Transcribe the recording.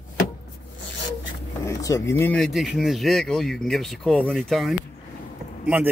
All right, so if you need anything from this vehicle, you can give us a call anytime. Monday.